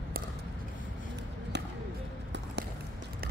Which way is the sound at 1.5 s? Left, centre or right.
Right.